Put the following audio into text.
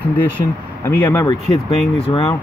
Condition. I mean, you gotta remember, kids bang these around.